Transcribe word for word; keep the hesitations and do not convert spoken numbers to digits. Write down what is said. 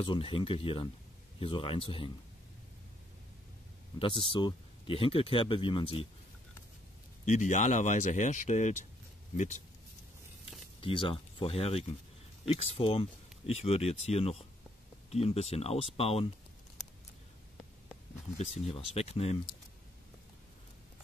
So einen Henkel hier dann hier so reinzuhängen. Und das ist so die Henkelkerbe, wie man sie idealerweise herstellt mit dieser vorherigen X-Form. Ich würde jetzt hier noch die ein bisschen ausbauen, noch ein bisschen hier was wegnehmen.